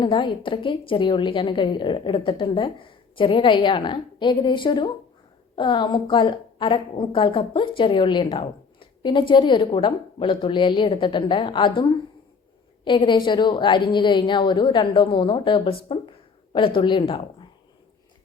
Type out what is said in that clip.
ഇതാ ഇത്രയ്ക്ക് ചെറിയ ഉള്ളി ഞാൻ എടുത്തിട്ടുണ്ട്. ചെറിയ കൈയാണ്. ഏകദേശം ഒരു മുക്കാൽ കപ്പ് ചെറിയ ഉള്ളി ഉണ്ടാവും. പിന്നെ ചെറിയൊരു കുടം വെളുത്തുള്ളി അല്ലി എടുത്തിട്ടുണ്ട്. അതും ഏകദേശം ഒരു അരിഞ്ഞു കഴിഞ്ഞാൽ ഒരു 2-3 ടേബിൾ സ്പൂൺ വെളുത്തുള്ളി ഉണ്ടാവും.